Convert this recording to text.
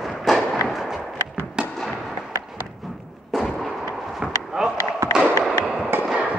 好。